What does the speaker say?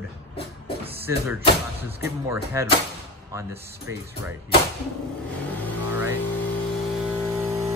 Scissor trusses, give them more headroom on this space right here. All right.